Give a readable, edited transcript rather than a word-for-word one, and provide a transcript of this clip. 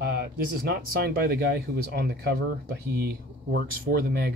This is not signed by the guy who was on the cover, but he works for the magazine.